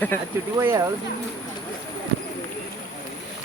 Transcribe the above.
ചുട്ടി പോയാ.